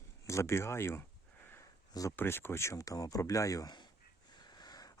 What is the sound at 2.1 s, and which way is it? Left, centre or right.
Speech, left.